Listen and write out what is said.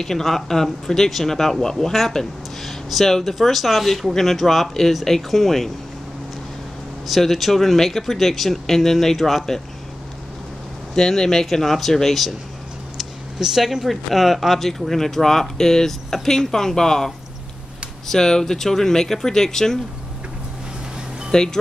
A prediction about what will happen. So the first object we're going to drop is a coin. So the children make a prediction and then they drop it. Then they make an observation. The second object we're going to drop is a ping pong ball. So the children make a prediction. They